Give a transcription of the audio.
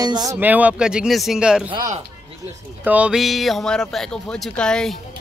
मैं हूं आपका जिग्नेश सिंगर। तो अभी हमारा पैकअप हो चुका है।